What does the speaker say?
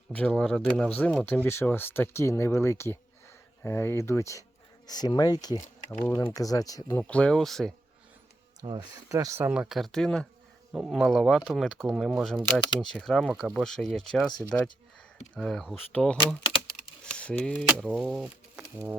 Бджолородина в зиму, тим більше ось такі невеликі йдуть сімейки, або, будемо казати, нуклеуси. Ось та ж сама картина. Ну, маловато медку, ми можемо дати інших рамок, або ще є час і дати густого сиропу.